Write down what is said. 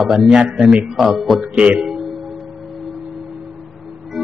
บัญญัติไม่มีข้อกฎเกณฑ์